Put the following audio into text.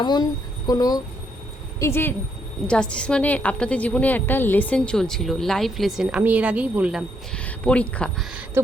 এমন কোনো, এই যে জাস্টিস মানে আপনাদের জীবনে একটা লেসেন চলছিল, লাইফ লেসেন, আমি এর আগেই বললাম পরীক্ষা। তো।